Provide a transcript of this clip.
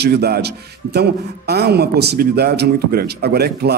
Então, há uma possibilidade muito grande. Agora, é claro.